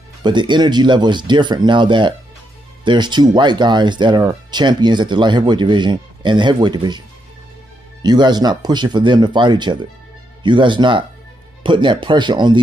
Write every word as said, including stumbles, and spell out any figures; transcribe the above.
But the energy level is different now that there's two white guys that are champions at the light heavyweight division and the heavyweight division. You guys are not pushing for them to fight each other. You guys are not putting that pressure on these.